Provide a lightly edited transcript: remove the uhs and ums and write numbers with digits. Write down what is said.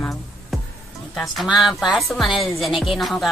আৰু কাষ্টমাৰ পাইছোঁ, মানে যেনেকেই নহওক।